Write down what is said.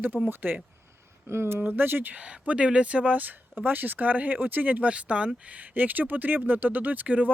Допомогти. Значить, подивляться вас, ваші скарги, оцінять ваш стан. Якщо потрібно, то дадуть скерування.